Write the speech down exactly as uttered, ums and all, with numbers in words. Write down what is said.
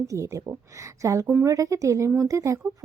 দিয়ে দেবো। চাল কুমড়োটাকে তেলের মধ্যে দেখো।